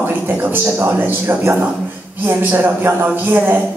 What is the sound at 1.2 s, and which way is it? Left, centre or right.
Speech, right.